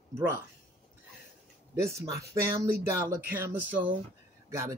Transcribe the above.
Bra. This is my Family Dollar camisole. Got a